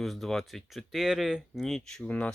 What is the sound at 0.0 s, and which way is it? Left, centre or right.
Speech, centre.